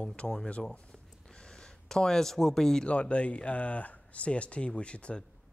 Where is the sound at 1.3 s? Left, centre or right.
Left.